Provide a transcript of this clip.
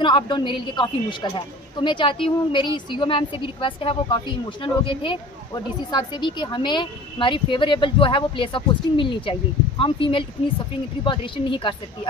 Up down मेरे लिए काफ़ी मुश्किल है। तो मैं चाहती हूँ, मेरी सीईओ मैम से भी रिक्वेस्ट है, वो काफ़ी इमोशनल हो गए थे, और डीसी साहब से भी, कि हमें हमारी फेवरेबल जो है वो place of posting मिलनी चाहिए। हम फीमेल इतनी सफरिंग, इतनी बॉदरेशन नहीं कर सकती।